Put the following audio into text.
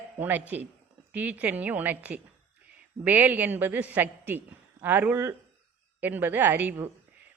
உணர்ச்சி, தீச்சன்ய உணர்ச்சி. வேல் என்பது சக்தி, அருள் என்பது அறிவு.